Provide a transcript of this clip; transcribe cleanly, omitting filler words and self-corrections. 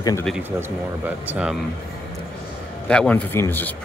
Into the details more, but that 115 is just